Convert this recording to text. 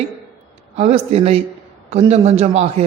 அகஸ்தினை கொஞ்சம் கொஞ்சமாக.